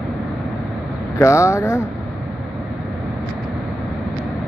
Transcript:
Cara.